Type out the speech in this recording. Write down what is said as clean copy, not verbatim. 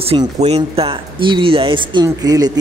50 híbrida es increíble.